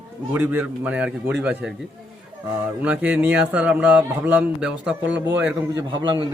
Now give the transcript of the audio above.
গরিবের মানে আর কি গরিব আছে আর কি। আর ওনাকে নিয়ে আসার আমরা ভাবলাম ব্যবস্থা করবো, এরকম কিছু ভাবলাম, কিন্তু।